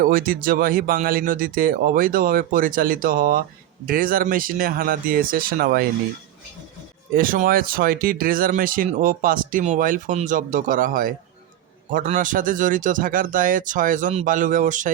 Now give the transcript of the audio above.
ঐতিহ্যবাহী বাঙালি নদীতে অবৈধভাবে পরিচালিত হওয়া ড্রেজার মেশিনে হানা দিয়েছে সেনাবাহিনী। এ সময় ৬টি ড্রেজার মেশিন ও ৫টি মোবাইল ফোন জব্দ করা হয়। ঘটনার সাথে জড়িত থাকার দায়ে ৬ জন বালু ব্যবসায়ী।